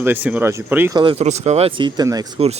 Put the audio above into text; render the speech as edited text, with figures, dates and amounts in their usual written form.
Всім раджу. Приїхали в Трускавець, їдьте на екскурсію.